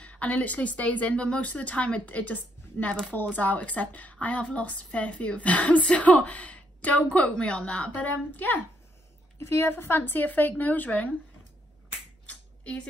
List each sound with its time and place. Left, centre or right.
0.0 s a woman's voice: centre
9.4 s speech: left; by 11.1 s centre
12.3 s a sound: centre